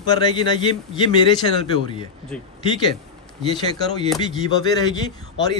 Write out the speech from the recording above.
पर रहेगी ना, ये मेरे चैनल पे हो रही है जी, ठीक है। ये चेक करो, ये भी गिव अवे रहेगी। और।